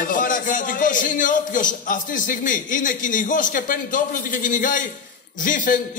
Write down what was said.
Παρακρατικός είναι όποιος αυτή τη στιγμή είναι κυνηγός και παίρνει το όπλο του και κυνηγάει δήθεν.